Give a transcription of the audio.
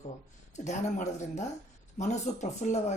ಧ್ಯಾನ ಮಾಡೋದ್ರಿಂದ ಮನಸ್ಸು ಪ್ರಫುಲ್ಲವಾಗಿ.